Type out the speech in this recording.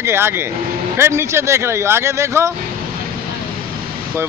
आगे आगे, फिर नीचे देख रही हो, आगे देखो। कोई।